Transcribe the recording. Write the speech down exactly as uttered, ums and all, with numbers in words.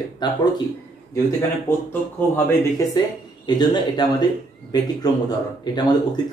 তারপরও কি, যেহেতু এখানে প্রত্যক্ষভাবে দেখেছে, এজন্য এটা আমাদের ব্যতিক্রম উদাহরণ, এটা আমাদের অতীত।